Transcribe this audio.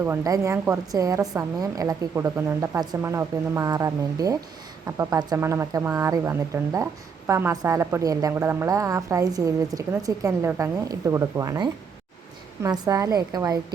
അതുകൊണ്ട് ഞാൻ കുറച്ചേറെ സമയം ഇളക്കി കൊടുക്കുന്നുണ്ട്, പച്ചമണമൊക്കെ ഒന്ന് മാറാൻ വേണ്ടി. അപ്പോൾ പച്ചമണമൊക്കെ മാറി വന്നിട്ടുണ്ട്. അപ്പോൾ ആ മസാലപ്പൊടിയെല്ലാം കൂടെ നമ്മൾ ആ ഫ്രൈ ചെയ്ത് വെച്ചിരിക്കുന്ന ചിക്കനിലോട്ടങ്ങ് ഇട്ട് കൊടുക്കുവാണേ. മസാലയൊക്കെ വഴറ്റി.